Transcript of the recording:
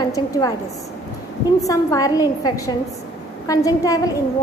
Conjunctivitis. In some viral infections, conjunctival